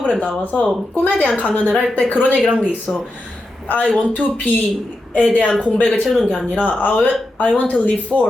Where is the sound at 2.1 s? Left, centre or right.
Right.